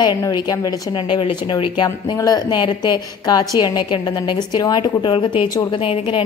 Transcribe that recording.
എണ്ണ ഒഴിക്കാം, വെളിച്ചെണ്ണ ഉണ്ടെങ്കിൽ വെളിച്ചെണ്ണ ഒഴിക്കാം. നിങ്ങൾ നേരത്തെ കാച്ചി എണ്ണയൊക്കെ ഉണ്ടെന്നുണ്ടെങ്കിൽ സ്ഥിരമായിട്ട് കുട്ടികൾക്ക് തേച്ച് കൊടുക്കുന്ന ഏതെങ്കിലും